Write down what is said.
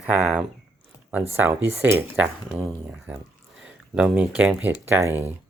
ครับ วันเสาร์พิเศษจ้ะนี่นะครับ เรามีแกงเผ็ดไก่